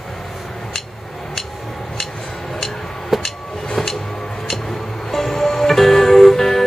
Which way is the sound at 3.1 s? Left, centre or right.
Centre.